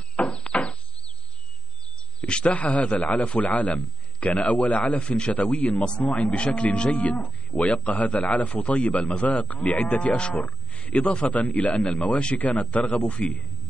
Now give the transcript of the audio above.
اجتاح هذا العلف العالم، كان أول علف شتوي مصنوع بشكل جيد، ويبقى هذا العلف طيب المذاق لعدة أشهر، إضافة إلى أن المواشي كانت ترغب فيه.